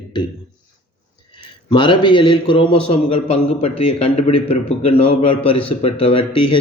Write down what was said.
8. மரபியலில் குரோமோசோம்கள் பங்கு பற்றிய கண்டுபிடிப்பிற்கு நோபல் பரிசு பெற்றவர் டி.